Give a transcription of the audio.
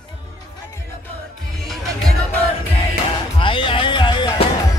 Ahí, ahí, ahí, ahí.